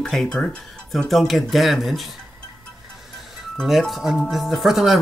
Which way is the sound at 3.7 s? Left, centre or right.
Centre.